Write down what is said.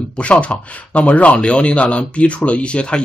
不上场，那么让辽宁男篮逼出了一些他。